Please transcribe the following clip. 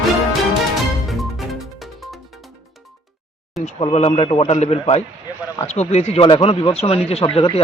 সকালবেলা আমরা একটা ওয়াটার লেভেল পাই, আজকেও পেয়েছি। জল এখনও বিপদসীমার নিচে সব জায়গাতেই।